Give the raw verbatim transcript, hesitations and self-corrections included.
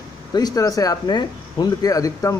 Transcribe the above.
तो इस तरह से आपने हुंड के अधिकतम।